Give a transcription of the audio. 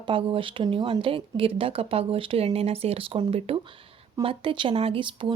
ಆಗುವಷ್ಟು ನೀವು, ಅಂದರೆ ಗಿರ್ದ ಕಪ್ ಆಗುವಷ್ಟು ಎಣ್ಣೆನ ಸೇರಿಸ್ಕೊಂಡ್ಬಿಟ್ಟು ಮತ್ತೆ ಚೆನ್ನಾಗಿ ಸ್ಪೂನ್.